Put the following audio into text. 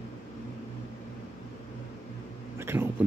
I can open.